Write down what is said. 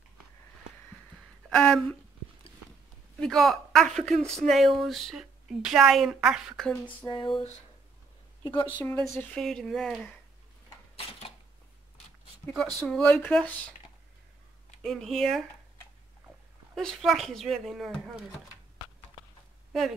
We got African snails, giant African snails. You got some lizard food in there. We got some locusts in here. This flash is really annoying. Hold on. There we